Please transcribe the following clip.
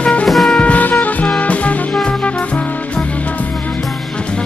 (no speech)